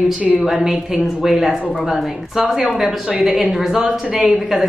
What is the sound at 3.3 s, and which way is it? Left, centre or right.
Speech, centre.